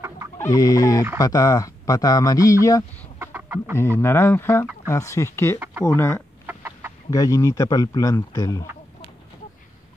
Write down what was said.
Pata amarilla, naranja, así es que una gallinita para el plantel.